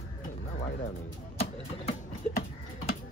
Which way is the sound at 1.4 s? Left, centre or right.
Left.